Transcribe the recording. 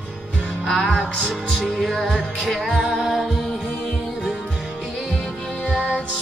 Acceptere, at kærligheden ikke er et.